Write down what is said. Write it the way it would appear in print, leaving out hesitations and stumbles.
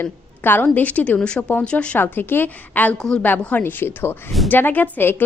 কারণ দেশটিতে 1950 সাল থেকে অ্যালকোহল ব্যবহার নিষিদ্ধ। জানা গেছে,